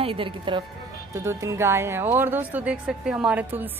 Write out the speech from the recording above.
इधर की तरफ तो 2-3 गाय हैं। और दोस्तों देख सकते हैं हमारे तुलसी।